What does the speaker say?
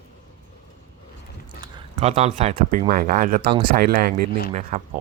ก็ตอนใส่สปริงใหม่ก็อาจจะต้องใช้แรงนิดนึงนะครับผม